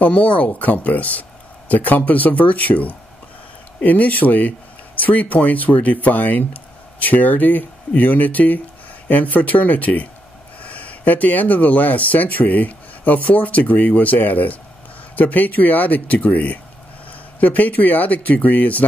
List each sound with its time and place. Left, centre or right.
0.1 s speech: left